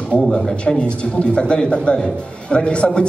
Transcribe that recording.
Школы, окончания института и так далее, и так далее. И таких событий.